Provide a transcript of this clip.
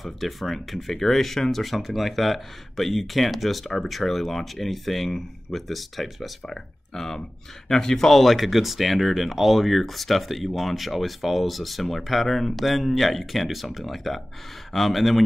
Of different configurations or something like that, but you can't just arbitrarily launch anything with this type specifier. Now, if you follow like a good standard and all of your stuff that you launch always follows a similar pattern, then yeah, you can do something like that. And then when